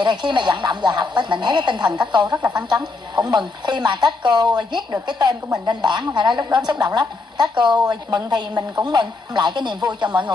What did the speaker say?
Rồi khi mà vận động vào học mình thấy cái tinh thần các cô rất là phấn chấn, cũng mừng. Khi mà các cô viết được cái tên của mình lên bảng, phải nói lúc đó xúc động lắm. Các cô mừng thì mình cũng mừng, lại cái niềm vui cho mọi người.